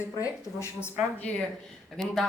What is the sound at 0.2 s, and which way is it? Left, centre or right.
Speech, left.